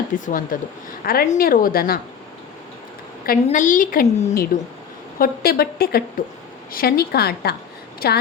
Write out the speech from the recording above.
ಕಲ್ಪಿಸುವಂಥದ್ದು. ಅರಣ್ಯ ರೋದನ, ಕಣ್ಣಲ್ಲಿ ಕಣ್ಣಿಡು, ಹೊಟ್ಟೆ ಬಟ್ಟೆ ಕಟ್ಟು, ಶನಿಕಾಟ.